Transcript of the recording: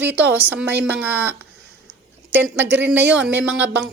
Rito sa may mga tent na green na yon, may mga bangka.